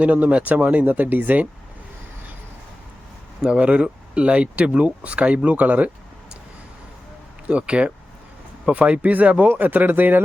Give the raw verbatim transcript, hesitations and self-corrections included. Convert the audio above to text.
ഒന്നിനൊന്ന് മെച്ചമാണ് ഇന്നത്തെ ഡിസൈൻ. ദാ വേറൊരു light blue, sky blue colour. Okay, ഇപ്പോൾ five piece above എത്ര എടുത്തു കഴിഞ്ഞാലും.